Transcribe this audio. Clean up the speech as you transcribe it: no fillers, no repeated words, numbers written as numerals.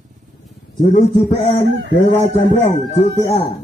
Jeruji PN Dewa Jambrong JTA.